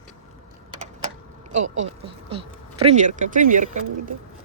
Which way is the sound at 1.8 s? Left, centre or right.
Right.